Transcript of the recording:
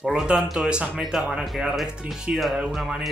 Por lo tanto, esas metas van a quedar restringidas de alguna manera.